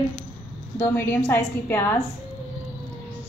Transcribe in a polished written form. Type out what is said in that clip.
2 medium size की प्याज।